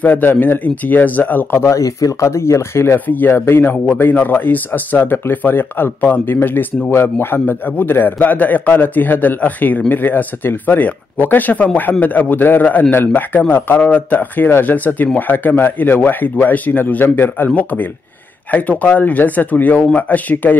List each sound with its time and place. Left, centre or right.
0.0 s a man's voice: left
1.6 s speech: left
3.1 s a man's voice: left
18.5 s speech: left